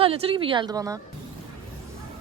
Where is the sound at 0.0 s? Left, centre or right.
Centre.